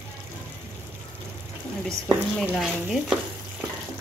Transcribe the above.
अब इसको हम मिलाएंगे।